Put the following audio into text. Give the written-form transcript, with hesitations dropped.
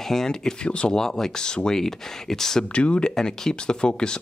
Hand, it feels a lot like suede. It's subdued and it keeps the focus